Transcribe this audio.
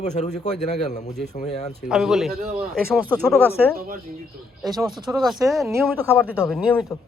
সার ওই যে কয়দিন আগে আনলাম, ওই যে সময় আনছি। আমি বলি, এই সমস্ত ছোট গাছে নিয়মিত খাবার দিতে হবে, নিয়মিত।